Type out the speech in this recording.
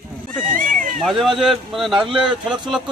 মাঝে মাঝে মানে নাড়লে ছলক ছলক।